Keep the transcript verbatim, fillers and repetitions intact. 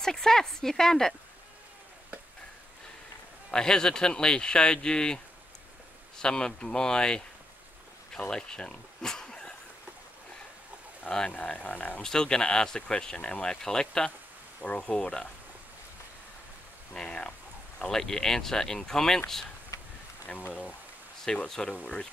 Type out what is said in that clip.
Success! You found it. I hesitantly showed you some of my collection. I know, I know. I'm still gonna ask the question, am I a collector or a hoarder? Now, I'll let you answer in comments and we'll see what sort of response.